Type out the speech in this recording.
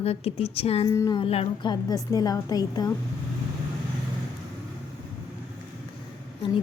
बघा किती छान लाडू खात बसलेला होता इथं. आणि.